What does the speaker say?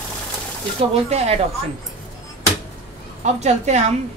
इसको बोलते हैं ऐड ऑप्शन। अब चलते हैं हम।